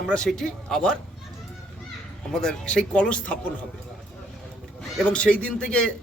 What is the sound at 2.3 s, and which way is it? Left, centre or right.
Speech, centre.